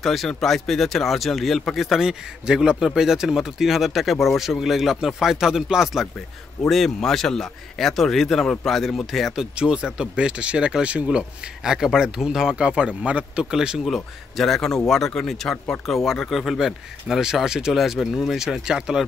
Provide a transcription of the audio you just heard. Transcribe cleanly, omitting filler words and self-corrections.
Collection price পেয়ে যাচ্ছেন original real Pakistani, যেগুলো আপনারা পেয়ে যাচ্ছেন মাত্র 3000 টাকায়। বড় বড় শোরুমগুলো এগুলো আপনার 5000 প্লাস লাগবে। ওরে মাশাল্লাহ, এত রিজনেবল প্রাইসের মধ্যে এত জোস, এত বেস্ট সেরা কালেকশনগুলো, একেবারে ধুমধামাকা অফার, মারাত্মক কালেকশনগুলো। যারা এখনও অর্ডার করেনি ঝটপট করে অর্ডার করে ফেলবেন, নাহলে সরাসরি চলে আসবেন নূর ম্যানশনের চারতলার।